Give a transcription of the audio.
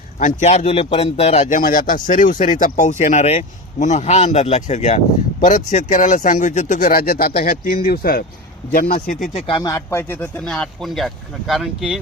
आणि 4 जुलैपर्यंत राज्यामध्ये आता सरीव सरीचा पाऊस येणार आहे, म्हणून हा अंदाज लक्षात घ्या. परत शेतकऱ्याला सांगू इच्छितो की राज्यात आता ह्या 3 दिवसात ज्यांना शेतीचे कामे आटपायचे तर त्यांना आटपून घ्या, कारण की.